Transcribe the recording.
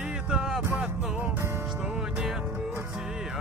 Об одном, что нет пути.